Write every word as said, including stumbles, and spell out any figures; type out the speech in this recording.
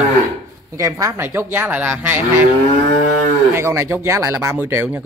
Con kem Pháp này chốt giá lại là hai hai hai con này chốt giá lại là ba mươi triệu nha.